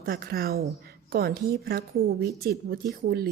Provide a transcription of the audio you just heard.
ตะเครา ก่อนที่พระครูวิจิตรวุฒิคุณ